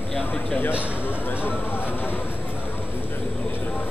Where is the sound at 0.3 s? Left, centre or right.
Left.